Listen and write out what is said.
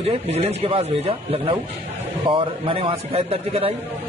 मुझे विजिलेंस के पास भेजा लखनऊ और मैंने वहाँ शिकायत दर्ज कराई।